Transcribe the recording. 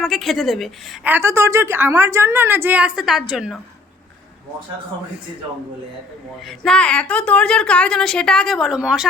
আমাকে খেতে দেবে। এত তোড়জোড় কি আমার জন্য না যে আসছে তার জন্য? মশা কামড়েছে জঙ্গলে, এত মশা। না, এত তোড়জোড় কার জন্য সেটা আগে বলো। মশা।